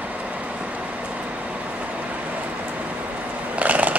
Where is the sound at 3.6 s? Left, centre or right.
Right.